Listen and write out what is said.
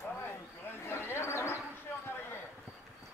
Tu restes derrière, couché en arrière.